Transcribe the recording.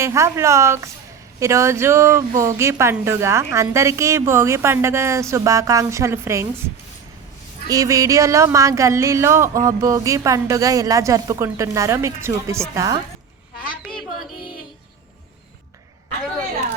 స్నేహ vlogs. ఈరోజు భోగి పండుగ. అందరికీ భోగి పండుగ శుభాకాంక్షలు ఫ్రెండ్స్. ఈ వీడియోలో మా గల్లీలో భోగి పండుగ ఎలా జరుపుకుంటున్నారో మీకు చూపిస్తా.